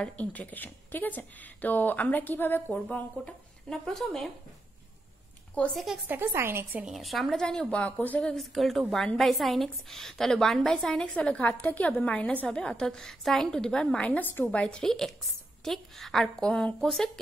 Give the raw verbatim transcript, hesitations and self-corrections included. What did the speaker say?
Integration, ঠিক আছে? তো আমরা কিভাবে করব অঙ্কটা? না, প্রথমে কোসেক এক্সটাকে সাইন এক্সে নিয়ে এসো। আমরা জানি cosec x equal to one by sine x। তাহলে one by sine x, তাহলে ঘাতটা কি হবে? মাইনাস হবে, অর্থাৎ sine to the power minus two by three x, ঠিক? আর কোসেক।